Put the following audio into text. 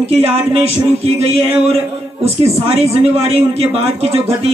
उनकी याद में शुरू की गई है और उसकी सारी जिम्मेवारी उनके बाद की जो गद्दी।